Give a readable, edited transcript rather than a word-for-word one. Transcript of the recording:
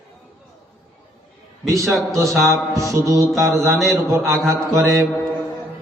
বিষাক্ত সাপ শুধু তার জানের উপর আঘাত করে।